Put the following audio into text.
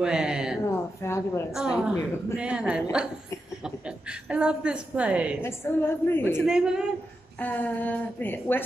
Oh, fabulous. Thank you. Man, I love this place. That's so lovely. What's the name of it? West.